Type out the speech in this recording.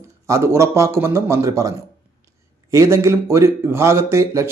അത് ഉറപ്പാക്കുമെന്നും മന്ത്രി പറഞ്ഞു. ഏതെങ്കിലും ഒരു വിഭാഗത്തെ.